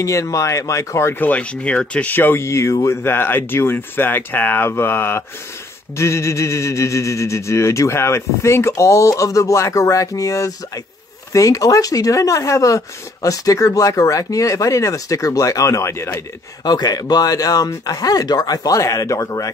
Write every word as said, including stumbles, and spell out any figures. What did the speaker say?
In my, my card collection here to show you that I do in fact have, uh, I do have, I think, all of the Black Arachnias. I think, oh, actually, did I not have a, a stickered Black Arachnia? If I didn't have a stickered Black, oh, no, I did, I did. Okay, but, um, I had a dark, I thought I had a Dark Arachnia.